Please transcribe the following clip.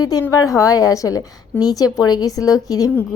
2-3 বার হয় আসলে, নিচে পড়ে গেছিলো ক্রিম।